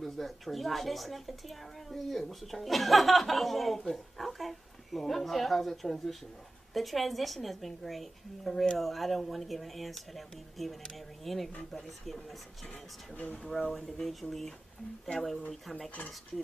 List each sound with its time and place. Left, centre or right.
0.0 s a woman's voice: centre
13.1 s speech: left
13.7 s speech: centre